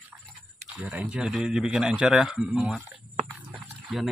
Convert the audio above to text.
Biar encer. Jadi dibikin encer ya, Mang Wan. Biar.